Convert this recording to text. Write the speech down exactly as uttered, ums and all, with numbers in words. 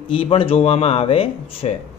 એ પણ જોવામાં આવે છે.